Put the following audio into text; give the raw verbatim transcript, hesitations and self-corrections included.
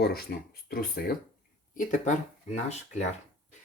Борошно струсив. І тепер в наш кляр.